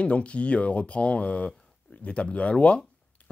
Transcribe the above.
Donc qui reprend des tables de la loi.